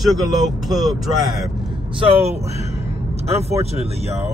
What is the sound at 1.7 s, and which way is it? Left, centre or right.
Speech, centre.